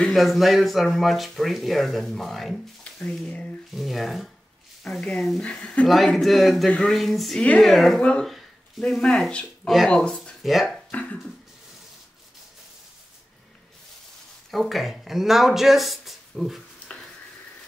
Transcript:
Rina's nails are much prettier than mine. Oh, yeah. Yeah. Again. Like the greens here. Yeah, well, they match almost. Yeah. Okay, and now just... Oof.